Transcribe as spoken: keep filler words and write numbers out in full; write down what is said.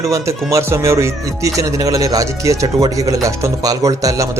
ನೀಡುವಂತೆ ಕುಮಾರಸ್ವಾಮಿ ಅವರು ಇ- ಇತ್ತೀಚಿನ ದಿನಗಳಲ್ಲಿ ರಾಜಕೀಯ ಚಟುವಟಿಕೆಗಳಲ್ಲಿ ಅಷ್ಟೊಂದು ಪಾಲ್ಗೊಳ್ತಾ ಇಲ್ಲ ಮತ್ತು.